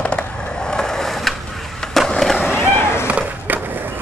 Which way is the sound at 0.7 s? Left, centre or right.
Centre.